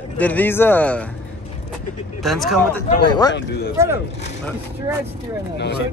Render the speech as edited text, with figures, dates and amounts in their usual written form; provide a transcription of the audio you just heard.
Did these dents come with it? Wait, what? Don't do that. He stretched you right now. No,